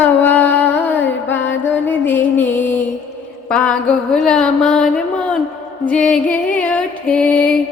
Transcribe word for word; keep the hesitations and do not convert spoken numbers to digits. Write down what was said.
হাওয়ার বাদল দিনে পাগল আমার মন জেগে ওঠে।